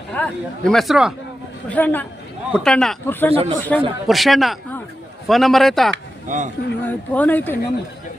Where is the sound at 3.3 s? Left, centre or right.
Right.